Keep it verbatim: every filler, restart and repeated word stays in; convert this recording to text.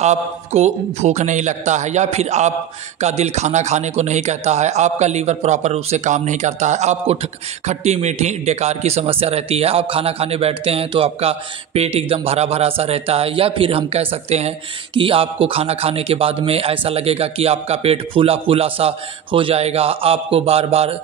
आपको भूख नहीं लगता है या फिर आपका दिल खाना खाने को नहीं कहता है, आपका लीवर प्रॉपर रूप से काम नहीं करता है, आपको खट्टी मीठी डकार की समस्या रहती है, आप खाना खाने बैठते हैं तो आपका पेट एकदम भरा भरा सा रहता है, या फिर हम कह सकते हैं कि आपको खाना खाने के बाद में ऐसा लगेगा कि आपका पेट फूला फूला सा हो जाएगा, आपको बार बार।